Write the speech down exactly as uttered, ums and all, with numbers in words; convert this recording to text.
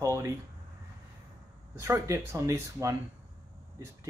Quality. The throat depth on this one, this particular